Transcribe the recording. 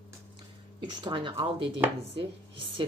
3 tane al dediğinizi hissediyorum.